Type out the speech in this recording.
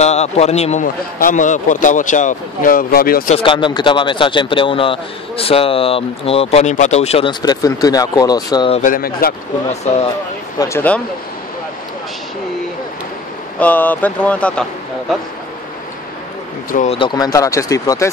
Pornim, am portavocea, probabil o să scandăm câteva mesaje împreună, să pornim poate ușor înspre fântâne acolo, să vedem exact cum o să procedăm. Și pentru moment atâta, mi-a arătat. Într-o documentar acestui protest.